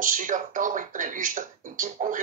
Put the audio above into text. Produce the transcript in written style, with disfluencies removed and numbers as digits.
Consiga dar uma entrevista em que corredor.